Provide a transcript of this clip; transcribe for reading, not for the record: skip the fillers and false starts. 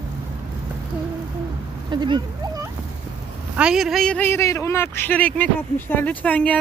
Hadi bin. Hayır hayır hayır hayır. Onlar kuşlara ekmek atmışlar. Lütfen gel.